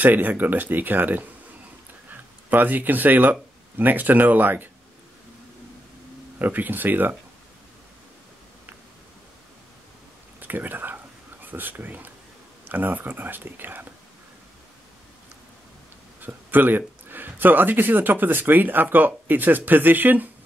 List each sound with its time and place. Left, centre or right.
0.0 s a man's voice: right
6.4 s a man's voice: right
10.4 s a man's voice: right
16.2 s a man's voice: right